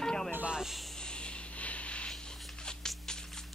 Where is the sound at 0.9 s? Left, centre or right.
Left.